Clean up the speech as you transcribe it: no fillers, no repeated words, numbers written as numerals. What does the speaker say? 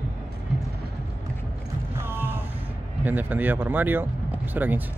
Bien defendida por Mario, 0-15.